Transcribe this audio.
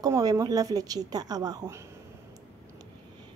Como vemos la flechita abajo.